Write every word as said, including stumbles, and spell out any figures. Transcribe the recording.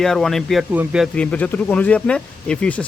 One ampere, two ampere, three ampere, যতটুকু অনুযায়ী আপনি এই ফিউজটা।